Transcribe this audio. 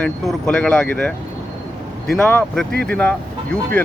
800 ಕೊಲೆಗಳಾಗಿದೆ. ಪ್ರತಿದಿನ UP.